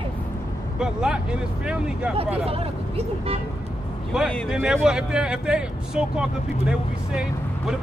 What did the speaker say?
But Lot and his family got brought out. But there's a lot of good people. But then they will, if they so-called good people, they will be saved. What